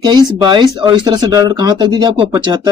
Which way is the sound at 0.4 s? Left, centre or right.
Centre.